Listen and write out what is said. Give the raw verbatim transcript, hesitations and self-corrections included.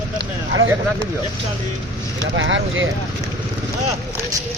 એક નાખી દો. એટલે ભાઈ સારું છે.